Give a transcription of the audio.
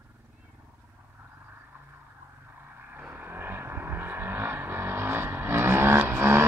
(no speech)